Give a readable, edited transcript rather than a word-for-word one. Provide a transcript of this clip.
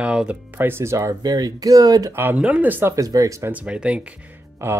The prices are very good. None of this stuff is very expensive. I think.